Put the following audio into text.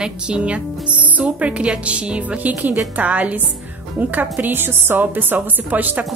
Bonequinha super criativa, rica em detalhes, um capricho só, pessoal. Você pode estar